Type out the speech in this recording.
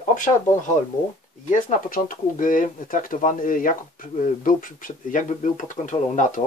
Obszar Bornholmu jest na początku gry traktowany jakby był pod kontrolą NATO.